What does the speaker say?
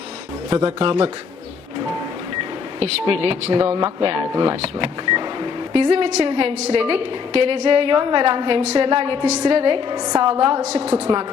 Fedakarlık. İşbirliği içinde olmak ve yardımlaşmak. Bizim için hemşirelik, geleceğe yön veren hemşireler yetiştirerek sağlığa ışık tutmak.